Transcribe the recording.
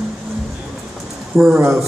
We're